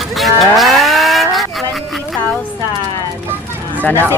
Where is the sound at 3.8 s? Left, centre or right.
Left.